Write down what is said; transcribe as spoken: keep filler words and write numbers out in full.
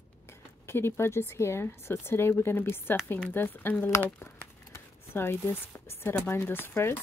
Kitty Budgets here. So today we're going to be stuffing this envelope, sorry, this set of binders first.